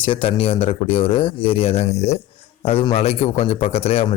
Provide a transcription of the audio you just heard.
தண்ணி வந்துடக்கூடிய ஒரு ஏரியா தாங்க இது. அது மலைக்கு கொஞ்சம் பக்கத்துலேயே.